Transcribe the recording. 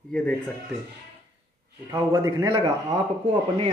ये देख सकते हो उठा हुआ दिखने लगा। आपको अपने।